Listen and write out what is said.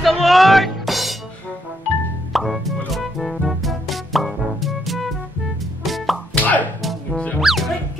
The Lord! Ay!